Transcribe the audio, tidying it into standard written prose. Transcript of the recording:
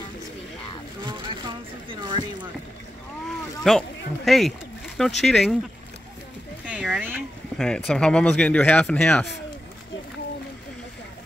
We have. Well, I found something already. Look. No, hey, no cheating. Okay, you ready? All right, somehow Mama's going to do half and half. Get home and can look at it.